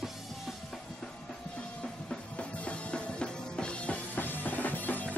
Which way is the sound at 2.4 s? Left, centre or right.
Left.